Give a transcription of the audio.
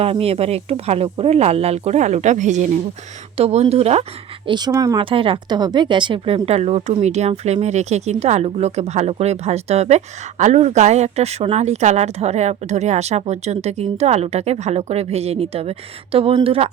আমি এবারে একটু ভালো করে লাল লাল করে আলুটা ভেজে নেব। তো বন্ধুরা, এই সময় মাথায় রাখতে হবে গ্যাসের ফ্লেমটা low to medium ফ্লেমে রেখে কিন্তু আলুগুলোকে ভালো করে ভাজতে হবে। আলুর গায়ে একটা সোনালি কালার ধরে ধরে আসা পর্যন্ত কিন্তু আলুটাকে ভালো করে ভেজে নিতে হবে। তো বন্ধুরা,